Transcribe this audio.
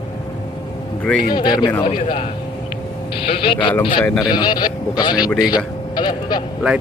Grain Terminal. Naka-alongside na rin, oh. Bukas na yung bodega. Light.